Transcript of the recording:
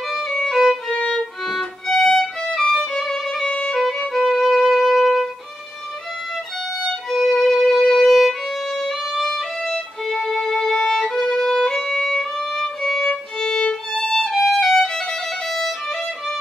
(no speech)